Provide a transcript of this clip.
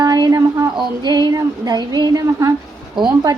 నమః. ఓం జై దైవే నమః. ఓం.